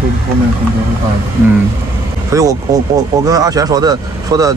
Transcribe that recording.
后面空间会大一点。嗯，所以我跟阿玄说的。